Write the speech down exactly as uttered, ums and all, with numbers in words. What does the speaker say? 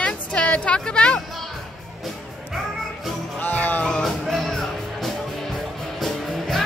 To talk about? Um,